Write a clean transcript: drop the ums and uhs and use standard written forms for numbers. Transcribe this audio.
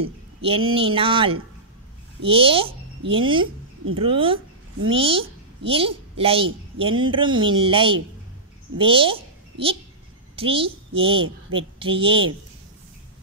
எண்ணினால். ஏ இன் று மி இல் லை என்றுமில்லை. Way it றி யே வெற்றியே.